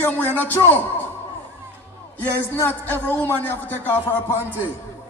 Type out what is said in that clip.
Way, not true. Yeah, it's not every woman you have to take off her panty.